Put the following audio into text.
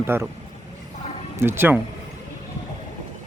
ఉంటారు నిత్యం.